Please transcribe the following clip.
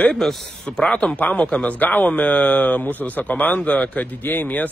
Taip, mes supratom pamoką, mes gavome, mūsų visa komanda, kad didieji miestai.